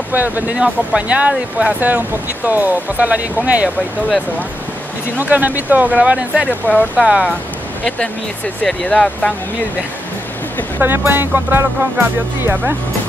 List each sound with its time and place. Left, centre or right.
0.1 s speech: right
5.1 s speech: right
6.5 s speech: left
7.1 s speech: centre
8.8 s speech: centre
10.8 s speech: right